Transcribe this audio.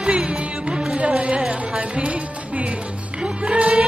بكرة يا حبيبي، بكرة.